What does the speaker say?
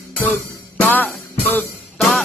ตึกตะตึกตะ